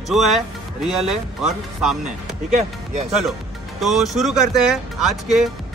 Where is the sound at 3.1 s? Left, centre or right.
Centre.